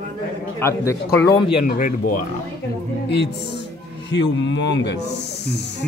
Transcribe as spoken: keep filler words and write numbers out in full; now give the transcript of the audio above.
At the Colombian red boa. It's humongous.